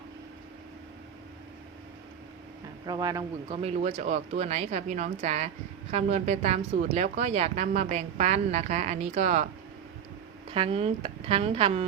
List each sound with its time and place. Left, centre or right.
2.8 s speech: centre
10.5 s speech: right